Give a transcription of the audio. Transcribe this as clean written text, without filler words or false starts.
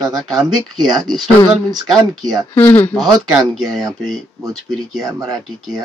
था, काम भी किया, स्ट्रगल मीन्स काम किया, बहुत काम किया यहाँ पे, भोजपुरी किया, मराठी किया।